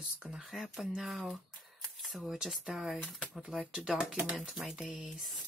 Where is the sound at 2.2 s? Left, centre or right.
Centre.